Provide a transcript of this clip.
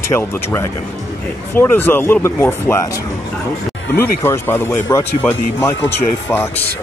Tail of the Dragon. Florida's a little bit more flat. The movie cars, by the way, brought to you by the Michael J. Fox.